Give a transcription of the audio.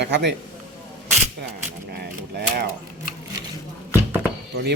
นะครับนี่ นั่นไงหลุดแล้ว ตัวนี้